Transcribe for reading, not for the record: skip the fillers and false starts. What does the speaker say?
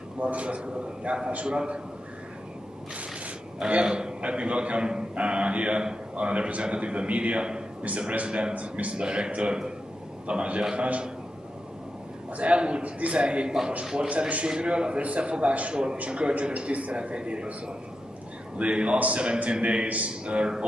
Markulescu urat, Gyárfás urat. Let me welcome here representative of the media, Mr. President, Mr. Director, Tamás Gyárfás. Az elmúlt 17 nap a sportszerűségről, az összefogásról és a kölcsönös tisztelet jegyéről szólt. The last 17 days are